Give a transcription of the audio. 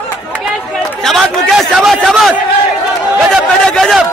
शाबास मुकेश, शाबास शाबास, गजब बेटे गजब।